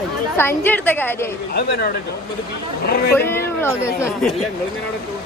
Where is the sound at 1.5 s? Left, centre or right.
Left.